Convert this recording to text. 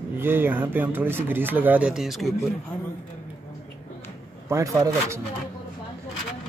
ये यहाँ पे हम थोड़ी सी ग्रीस लगा देते हैं इसके ऊपर। पॉइंट फारग है।